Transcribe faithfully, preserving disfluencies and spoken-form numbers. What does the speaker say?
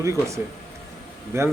চুরি করছে। ভ্যান।